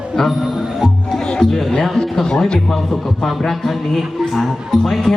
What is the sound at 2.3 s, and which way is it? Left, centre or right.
Speech, left.